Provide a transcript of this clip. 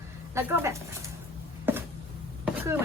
แล้วก็แบบ คือ